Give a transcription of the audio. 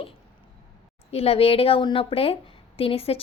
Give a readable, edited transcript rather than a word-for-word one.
ఇలా వేడిగా ఉన్నప్పుడే తినేస్తే.